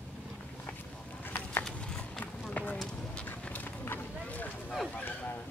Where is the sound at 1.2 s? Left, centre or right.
Left.